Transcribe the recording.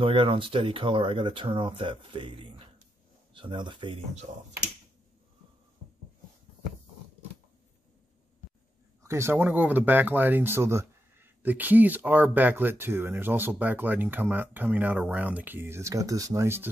Though I got it on steady color, I got to turn off that fading. So now the fading's off. Okay, so I want to go over the backlighting. So the keys are backlit too, and there's also backlighting coming out around the keys. It's got this nice